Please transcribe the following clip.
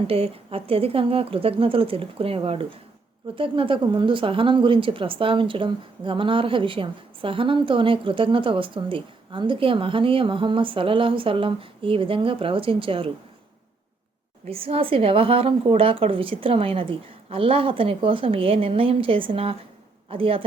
అంటే అత్యధికంగా కృతజ్ఞతలు తెలుపుకునేవాడు. కృతజ్ఞతకు ముందు సహనం గురించి ప్రస్తావించడం గమనార్హ విషయం. సహనంతోనే కృతజ్ఞత వస్తుంది. అందుకే మహనీయ ముహమ్మద్ సల్లల్లాహు అలైహి వసల్లం ఈ విధంగా ప్రవచించారు. విశ్వాసి వ్యవహారం కూడా కడు విచిత్రమైనది. అల్లాహ్ అతని కోసం ఏ నిర్ణయం చేసినా అది.